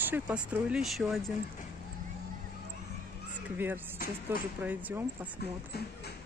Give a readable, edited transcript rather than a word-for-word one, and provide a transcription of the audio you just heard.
Построили еще один сквер. Сейчас тоже пройдем, посмотрим.